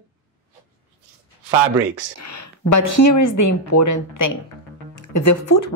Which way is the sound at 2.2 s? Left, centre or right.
Left.